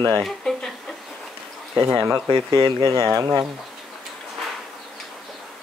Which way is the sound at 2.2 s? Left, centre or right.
Right.